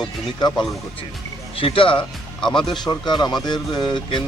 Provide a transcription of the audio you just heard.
ভূমিকা পালন করছে। সেটা আমাদের সরকার, আমাদের কেন্দ্র।